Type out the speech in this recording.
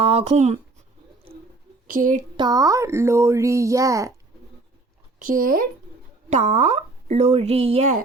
ஆகும். கேட்டாலொழிய. கேட்டாலொழிய.